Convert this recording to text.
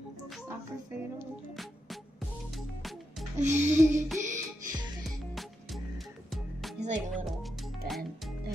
It's not perfect at all. He's like a little bent.